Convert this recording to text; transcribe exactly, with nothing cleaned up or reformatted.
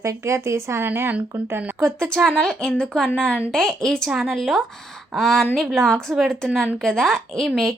పర్ఫెక్ట్గా తీసానని అనుకుంటున్నాను. కొత్త ఛానల్ ఎందుకు అన్నా అంటే ఈ ఛానల్లో అన్ని వ్లాగ్స్ పెడుతున్నాను కదా, ఈ మేక్.